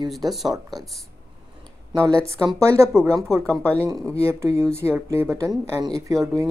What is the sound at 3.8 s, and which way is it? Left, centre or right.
Speech, centre.